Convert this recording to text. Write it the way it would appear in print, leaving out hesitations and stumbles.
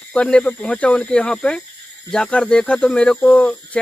करने पे पहुंचा उनके यहाँ पे जाकर देखा तो मेरे को।